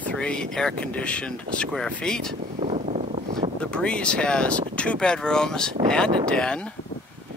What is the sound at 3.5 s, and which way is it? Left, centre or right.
Speech, centre.